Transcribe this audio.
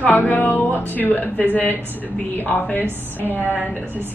Chicago to visit the office and to see